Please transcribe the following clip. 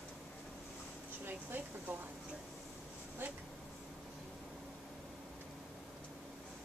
Should I click or go on? Click. Click.